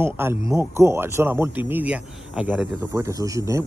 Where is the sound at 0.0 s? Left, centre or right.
Centre.